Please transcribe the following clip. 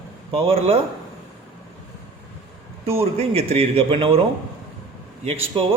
பவரில் 2 இருக்குது, இங்கே 3 இருக்குது. அப்போ என்ன வரும்? X power.